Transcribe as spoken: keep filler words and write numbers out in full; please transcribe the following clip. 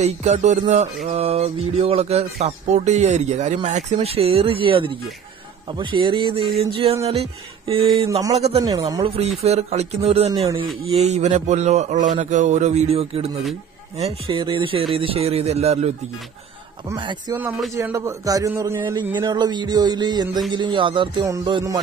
ഫേക്കായിട്ട് വരുന്ന ആ, വീഡിയോകളൊക്കെ സപ്പോർട്ട് ചെയ്യാതിരിക്കുക. കാര്യം മാക്സിമം ഷെയർ ചെയ്യാതിരിക്കുക. അപ്പോൾ ഷെയർ ചെയ്ത് എന്ന് പറഞ്ഞാൽ ഈ നമ്മളൊക്കെ തന്നെയാണ്, നമ്മൾ ഫ്രീ ഫയർ കളിക്കുന്നവർ തന്നെയാണ് ഈ ഇവനെ പോലെ ഉള്ളവനൊക്കെ ഓരോ വീഡിയോ ഒക്കെ ഇടുന്നത്. ഏഹ് ഷെയർ ചെയ്ത് ഷെയർ ചെയ്ത് ഷെയർ ചെയ്ത് എല്ലാവരിലും എത്തിക്കുന്നത്. അപ്പം മാക്സിമം നമ്മൾ ചെയ്യേണ്ട കാര്യം എന്ന് പറഞ്ഞു കഴിഞ്ഞാൽ ഇങ്ങനെയുള്ള വീഡിയോയിൽ എന്തെങ്കിലും യാഥാർത്ഥ്യം ഉണ്ടോ എന്ന്.